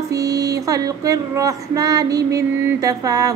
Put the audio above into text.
في خلق الرحمن من تفاوت.